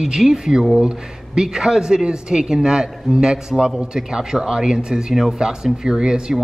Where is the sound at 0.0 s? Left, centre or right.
Centre.